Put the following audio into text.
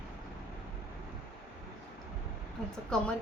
असं कमर.